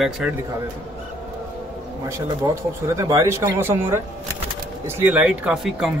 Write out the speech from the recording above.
Back side दिखा देता हूँ, माशाल्लाह बहुत खूबसूरत है। बारिश का मौसम हो रहा है इसलिए लाइट काफ़ी कम।